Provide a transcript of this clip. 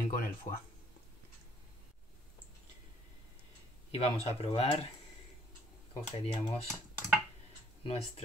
Con el foie. Y vamos a probar. Cogeríamos nuestra